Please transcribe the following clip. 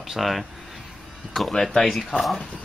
So we've got their daisy cutter.